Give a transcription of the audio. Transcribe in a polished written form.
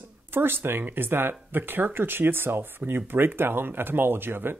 First thing is that the character qi itself, when you break down etymology of it,